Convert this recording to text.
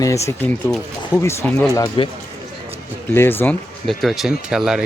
এসে কিন্তু খুবই সুন্দর লাগবে। প্লে জোন দেখতে পাচ্ছেন, খেলার।